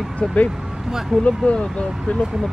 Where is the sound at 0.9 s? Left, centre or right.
Centre.